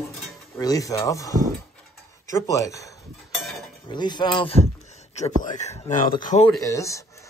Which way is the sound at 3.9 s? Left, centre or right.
Centre.